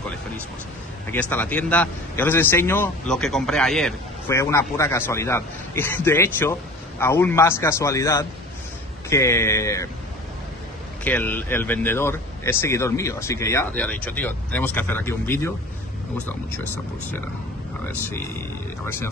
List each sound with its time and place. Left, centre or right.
1.3 s a man's voice: centre
11.1 s a man's voice: centre